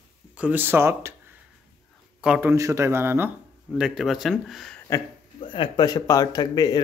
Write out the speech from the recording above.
খুবই soft cotton সুতায় বানানো, দেখতে পাচ্ছেন। এক পাশে পাড় থাকবে।